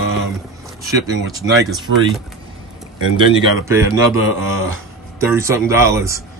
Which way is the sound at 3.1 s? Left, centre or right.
Centre.